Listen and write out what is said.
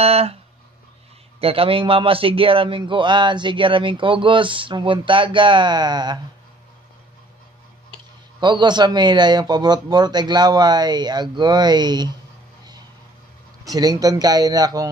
Kay kaming mama sige raming kuan, sige raming kugos, buntaga. Kugos rami yung paburot-burot eglaway, agoy. Silington kayo na akong.